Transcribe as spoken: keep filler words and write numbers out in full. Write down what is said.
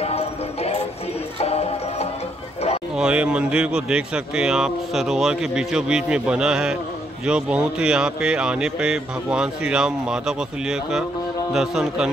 और ये मंदिर को देख सकते हैं आप, सरोवर के बीचों बीच में बना है, जो बहुत ही यहाँ पे आने पे भगवान श्री राम माता कौशल्या का दर्शन करने।